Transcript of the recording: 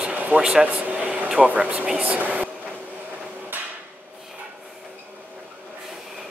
4 sets, 12 reps apiece.